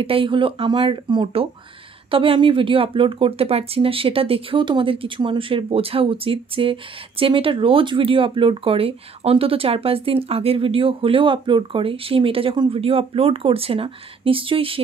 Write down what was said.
এটাই হলো আমার মোটো। তবে আমি ভিডিও আপলোড করতে পারছি না, সেটা দেখেও তোমাদের কিছু মানুষের বোঝা উচিত যে যে মেয়েটা রোজ ভিডিও আপলোড করে, অন্তত 4-5 দিন আগের ভিডিও হলেও আপলোড করে, সেই মেয়েটা যখন ভিডিও আপলোড করছে না, নিশ্চয়ই সে